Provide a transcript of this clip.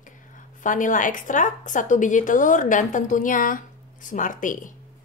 Vanilla extract, 1 biji telur, dan tentunya Smartie.